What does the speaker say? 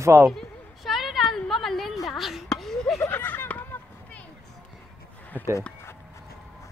Vrouw. Shout-out aan mama Linda. Shout-out naar mama Peet. Oké.